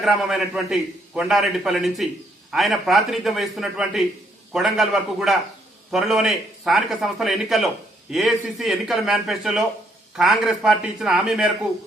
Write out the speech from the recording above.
గ్రామమైనటువంటి కొండారెడ్డిపల్లి నుంచి ఆయన ప్రాతినిధ్యం వహిస్తున్నటువంటి కొడంగల్ వరకు కూడా త్వరలోనే స్థానిక సంస్థల ఎన్నికల్లో ఏఐసిసి ఎన్నికల మేనిఫెస్టోలో కాంగ్రెస్ పార్టీ ఇచ్చిన హామీ మేరకు